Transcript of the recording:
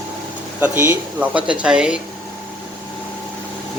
กะทิเราก็จะใช้